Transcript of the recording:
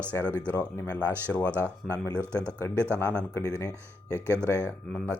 ಯಾರ್ಯಾರು ಇದ್ದೀರೋ ನಿಮ್ಮೆಲ್ಲ ಆಶೀರ್ವಾದ ನನ್ನ ಮೇಲೆ ಇರುತ್ತೆ ಅಂತ ಖಂಡಿತ ನಾನು ಅಂದ್ಕೊಂಡಿದ್ದೀನಿ. ಏಕೆಂದರೆ ನನ್ನ.